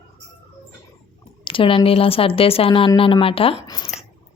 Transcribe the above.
చూడండి, ఇలా సర్దేశాను అన్న అనమాట.